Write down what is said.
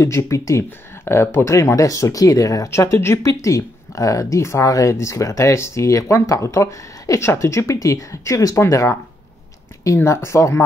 GPT. Potremo adesso chiedere a ChatGPT di scrivere testi e quant'altro, e ChatGPT ci risponderà in forma.